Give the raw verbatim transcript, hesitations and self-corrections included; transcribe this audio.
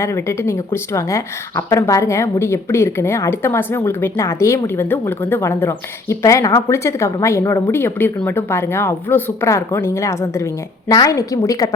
நேரம் விட்டுட்டு நீங்கள் குளிச்சுட்டு வாங்க. அப்புறம் பாருங்கள் முடி எப்படி இருக்குன்னு. அடுத்த மாதமே உங்களுக்கு வெட்டின அதே முடி வந்து உங்களுக்கு வந்து வளர்ந்துரும். இப்போ நான் குளிச்சதுக்கு அப்புறமா என்னோட முடி எப்படி இருக்குன்னு மட்டும் பாருங்கள். அவ்வளோ சூப்பராக இருக்கும். நீங்களே அசந்துருவீங்க. நான் இன்னைக்கு முடி கட்.